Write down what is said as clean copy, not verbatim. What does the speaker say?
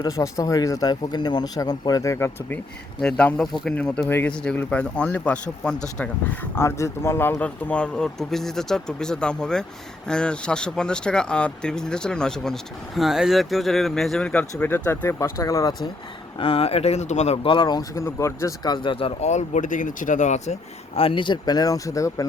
সস্তা হয়ে গেছে, তাই ফকিন্নি মানুষ এখন পরে থেকে কারচুপি, যে দামটাও ফকিন্নির মতো হয়ে গেছে, যেগুলো প্রাইস অনলি 550 টাকা। আর যদি তোমার লালটার তোমার টু পিস নিতে চাও, টু পিসের দাম হবে 750 টাকা, আর থ্রি পিস নিতে চাইলে 950 টাকা। হ্যাঁ, এই যে দেখতে পাচ্ছ, এটা মেহজাবিন কারচুপি, এটা 4 থেকে 5টা কালার আছে। এটা কিন্তু তোমাদের গলার অংশ কিন্তু গর্জেস কাজ দেওয়া আছে, আর অল বডিতে কিন্তু ছিটা দেওয়া আছে। আর নিচের প্যানেলের অংশ দেখো, প্যানেল।